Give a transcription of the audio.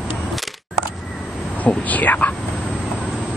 Oh yeah.